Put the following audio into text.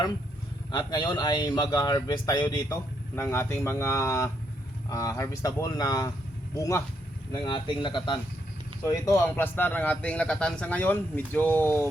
At ngayon ay mag-harvest tayo dito ng ating mga harvestable na bunga ng ating lakatan. So ito ang plastar ng ating lakatan sa ngayon. Medyo